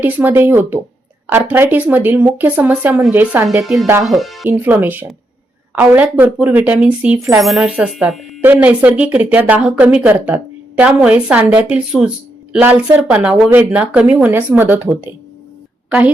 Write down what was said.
मध्येही होतो. आर्थरायटिसमधील मुख्य समस्या म्हणजे सांध्यातील दाह, इन्फ्लमेशन. आवळ्यात भरपूर व्हिटॅमिन सी, फ्लॅव्होनॉइड्स असतात. ते नैसर्गिकरित्या दाह कमी करतात. त्यामुळे सांध्यातील सूज, लालसरपणा व वेदना कमी होण्यास मदत होते. काही.